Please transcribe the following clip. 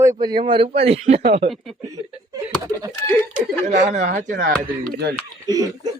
હોય પછી અમારે ઉપાધિ ના હોય. એટલે આને હાચે ના હાજરી જોઈ.